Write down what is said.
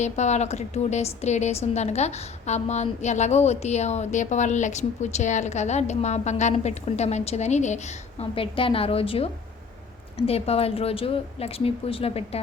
దీపావళి ఒక 2 days 3 days ఉందనగా అమ్మ ఎలాగో దీపావళి లక్ష్మీ పూజ చేయాలి కదా, మా బంగారం పెట్టుకుంటే మంచిదని పెట్టాను. ఆ రోజు దీపావళి రోజు లక్ష్మీ పూజలో పెట్టాను.